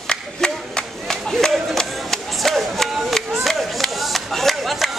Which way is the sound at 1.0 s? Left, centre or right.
Centre.